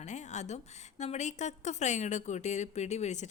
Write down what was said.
അതും നമ്മുടെ ഈ കക്ക ഫ്രൈ കൂടെ കൂട്ടി ഒരു പിടി പിടിച്ചിട്ട്.